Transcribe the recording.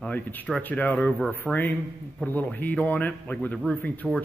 You can stretch it out over a frame, put a little heat on it, like with a roofing torch.